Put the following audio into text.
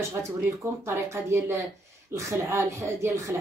باش غتوري لكم الطريقة ديال الخلعة.